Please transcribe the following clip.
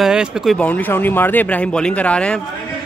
है इस पर कोई बाउंड्री शाउंड्री मार दे। इब्राहिम बॉलिंग करा रहे हैं।